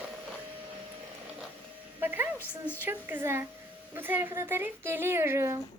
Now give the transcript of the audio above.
Bakar mısınız? Çok güzel. Bu tarafı da tarayıp geliyorum.